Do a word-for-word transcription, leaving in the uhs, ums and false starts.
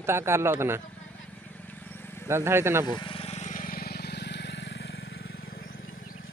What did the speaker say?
Ta karlo tana. Dal dhari tana bu.